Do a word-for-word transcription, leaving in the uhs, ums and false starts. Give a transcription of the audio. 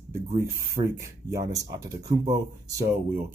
the Greek freak Giannis Antetokounmpo. So we will